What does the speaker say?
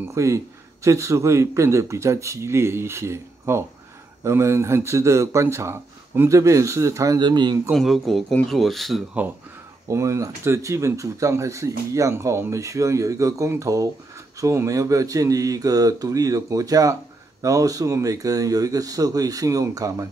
这次会变得比较激烈一些，我们很值得观察。我们这边也是台湾人民共和国工作室，我们的基本主张还是一样，我们希望有一个公投，说我们要不要建立一个独立的国家，然后是我们每个人有一个社会信用卡嘛。